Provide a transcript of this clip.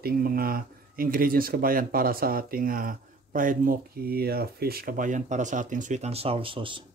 Ating mga ingredients, kabayan, para sa ating fried moki fish, kabayan, para sa ating sweet and sour sauce.